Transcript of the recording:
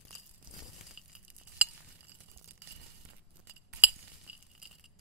(no speech)